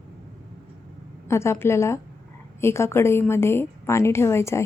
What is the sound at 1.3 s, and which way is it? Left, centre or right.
A woman's voice, centre.